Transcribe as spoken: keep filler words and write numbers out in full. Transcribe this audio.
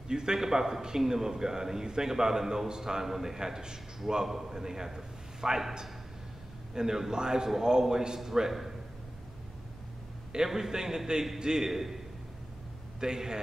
You think about the kingdom of God, and you think about in those times when they had to struggle and they had to fight, and their lives were always threatened. Everything that they did, they had.